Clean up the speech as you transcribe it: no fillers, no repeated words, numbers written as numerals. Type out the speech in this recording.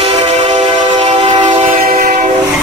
(no speech)